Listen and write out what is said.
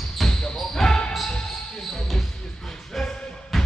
Ich glaube auch.